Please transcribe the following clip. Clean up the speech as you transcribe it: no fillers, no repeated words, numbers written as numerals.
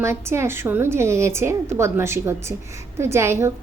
ঘুমাচ্ছে আর সোনু জেগে গেছে, তো বদমাশি করছে। তো যাই হোক।